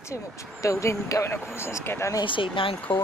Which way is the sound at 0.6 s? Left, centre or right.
Left.